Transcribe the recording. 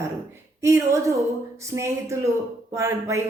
ఈరోజు స్నేహితులు వారిపై.